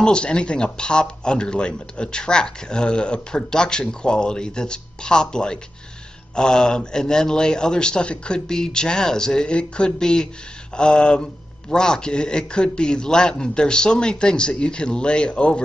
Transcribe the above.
Almost anything, a pop underlayment, a track, a production quality that's pop-like, and then lay other stuff. It could be jazz, it could be rock, it could be Latin. There's so many things that you can lay over.